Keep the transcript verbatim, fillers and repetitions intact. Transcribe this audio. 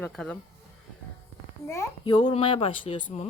Bakalım. Ne? Yoğurmaya başlıyorsun bunu.